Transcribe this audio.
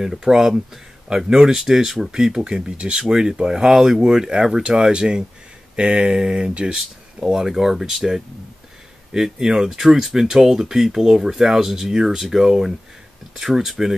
A problem. I've noticed this where people can be dissuaded by Hollywood advertising and just a lot of garbage that the truth's been told to people over thousands of years ago, and the truth's been